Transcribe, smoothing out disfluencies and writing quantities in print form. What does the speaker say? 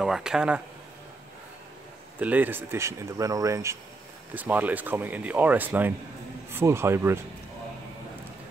Arkana, the latest addition in the Renault range. This model is coming in the RS line, full hybrid.